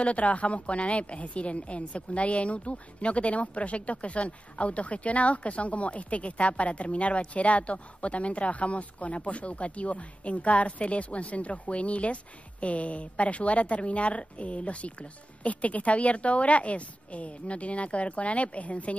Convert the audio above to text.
Solo trabajamos con ANEP, es decir, en secundaria de NUTU, sino que tenemos proyectos que son autogestionados, que son como este que está para terminar bachillerato, o también trabajamos con apoyo educativo en cárceles o en centros juveniles para ayudar a terminar los ciclos. Este que está abierto ahora no tiene nada que ver con ANEP, es de enseñanza.